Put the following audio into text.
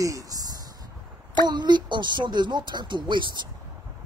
Only on Sundays, no time to waste.